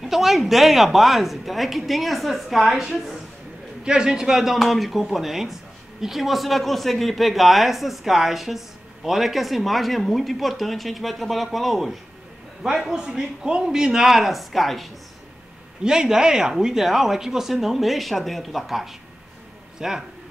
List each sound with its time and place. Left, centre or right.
0.0 s a man's voice: centre
3.8 s a man's voice: centre
12.9 s speech: centre
15.8 s a man's voice: centre
19.8 s speech: centre